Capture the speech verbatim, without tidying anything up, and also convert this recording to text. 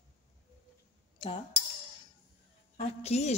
Tá? Aqui,